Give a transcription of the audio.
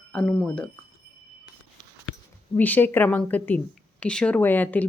अनुमोदक. विषय क्रमांक 3, किशोरवयातील.